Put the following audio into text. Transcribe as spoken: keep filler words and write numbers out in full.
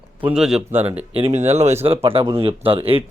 పుంజుగా చెప్తున్నారండి. ఎనిమిది నెలల వయసు గల పటాపుంజు చెప్తున్నారు. ఎయిట్.